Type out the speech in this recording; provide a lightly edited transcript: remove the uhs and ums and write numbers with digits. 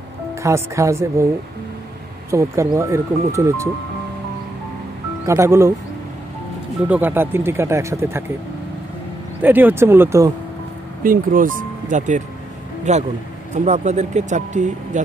খাস খাস এবং চমৎকার বা এরকম উঁচু নিচু। কাঁটাগুলো দুটো কাঁটা, তিনটি কাঁটা একসাথে থাকে। তো এটি হচ্ছে মূলত পিঙ্ক রোজ জাতের ড্রাগন। আমরা আপনাদেরকে চারটি জাত।